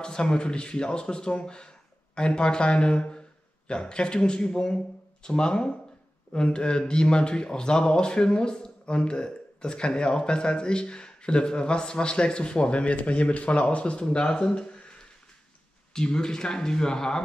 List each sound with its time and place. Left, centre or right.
0.0 s a man's voice: left
14.6 s a sound: left
15.9 s a man's voice: left